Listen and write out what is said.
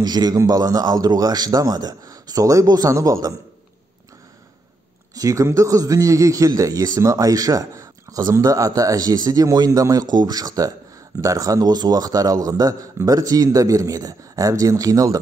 Жүрегім баланы алдыруға шыдамады. Солай босанып алдым. Сүйкімді қыз дүниеге келді, есімі Айша. Қызымды ата-әжесі де мойындамай қуып шықты. Дархан осы уақыт аралығында бір тиын да бермеді. Әбден қиналдым.